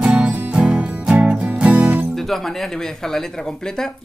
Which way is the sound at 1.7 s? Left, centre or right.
Right.